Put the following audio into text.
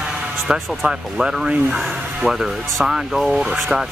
Special type of lettering, whether it's sign gold or Scotch.